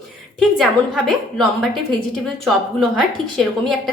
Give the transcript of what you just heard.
ঠিক যেমনভাবে লম্বাটে ভেজিটেবল চপগুলো হয় ঠিক সেরকমই একটা।